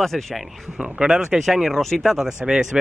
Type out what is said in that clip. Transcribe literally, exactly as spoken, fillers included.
Va a ser shiny. Acordaros que el shiny es rosita, entonces se ve, se ve.